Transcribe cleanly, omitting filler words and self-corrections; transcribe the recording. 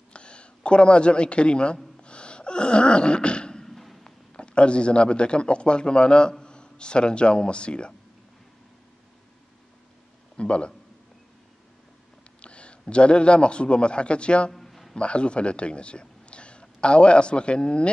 كرما جمع كريمة. أرزي زنابت دكم عقباش بمعنى سرنجام ومصيرة. بلى. جالير لا مقصود بمدحكة چیە؟ محذوفة لە تێک نەچێ. ئاوای ئەسڵەکە.